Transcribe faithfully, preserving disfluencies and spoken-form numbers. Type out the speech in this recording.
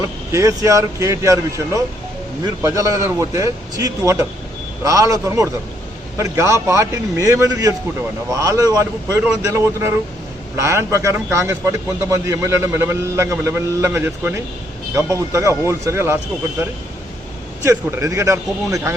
కేసీఆర్ కేటీఆర్ విషయంలో మీరు ప్రజల దగ్గర పోతే చీతు అంటారు, రాళ్ళతో కొడతారు. మరి గా పార్టీని మేమెందుకు చేసుకుంటామన్న? వాళ్ళు వాళ్ళు పోయేటోళ్ళని తెల్లబోతున్నారు. ప్లాన్ ప్రకారం కాంగ్రెస్ పార్టీ కొంతమంది ఎమ్మెల్యేలు మెల్లమెల్లంగా మెల్లమెల్లంగా చేసుకొని గంపగుత్తగా హోల్సేల్గా లాస్ట్కి ఒకటిసారి చేసుకుంటారు. ఎందుకంటే వాళ్ళ కోపం ఉంది కాంగ్రెస్.